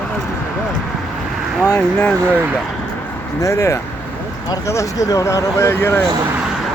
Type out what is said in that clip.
Aynen öyle. Nereye? Arkadaş geliyor, arabaya yer ayarlamış.